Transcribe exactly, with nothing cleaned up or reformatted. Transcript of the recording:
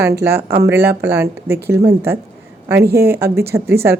प्लांटला umbrella plant देखील म्हणतात आणि हे अगदी छत्रीसारखं.